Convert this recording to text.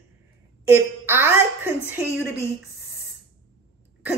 If I continue to be